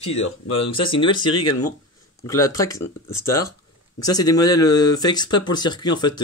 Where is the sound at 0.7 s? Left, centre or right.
Centre.